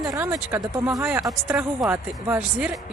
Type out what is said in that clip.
Рамочка допомагає абстрагувати ваш зір.